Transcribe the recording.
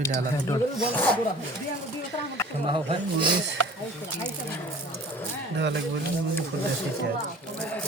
আলাদা। মরিচ দেওয়া লাগবে।